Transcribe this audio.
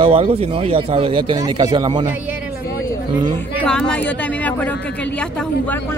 O algo, si no, ya sabe, ya tiene indicación la mona. Cama, yo también me acuerdo que aquel día hasta jugar con